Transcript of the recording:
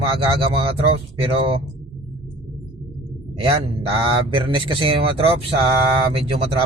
Maaga-aga mga trops, pero ayan, Biyernes kasi mga trops, medyo matraffic.